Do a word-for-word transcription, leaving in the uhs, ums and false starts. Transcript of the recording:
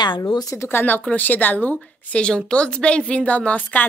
A Lúcia do canal Crochê da Lu, sejam todos bem-vindos ao nosso canal.